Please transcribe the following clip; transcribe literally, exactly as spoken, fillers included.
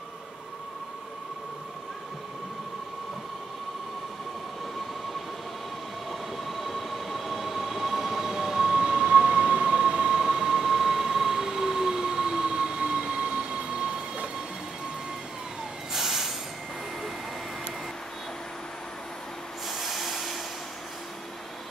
(no speech)